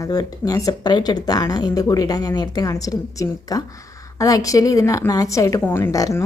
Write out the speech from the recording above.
അത് ഞാൻ സെപ്പറേറ്റ് എടുത്താണ്. ഇതിന്റെ കൂടെ ഇടാൻ ഞാൻ നേരത്തെ കാണിച്ചൊരു ജിമിക്ക. അത് ആക്ച്വലി ഇതിന് മാച്ചായിട്ട് പോകുന്നുണ്ടായിരുന്നു.